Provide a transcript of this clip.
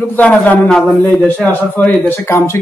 জানা জানে, না জানলে এই দেশে আসার পরে এই দেশে কাম।